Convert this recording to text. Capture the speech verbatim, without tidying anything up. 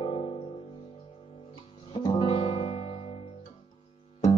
(no speech)